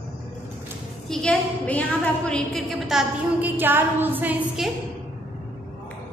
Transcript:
ठीक है, मैं यहाँ पे आपको रीड करके बताती हूँ कि क्या रूल्स हैं इसके।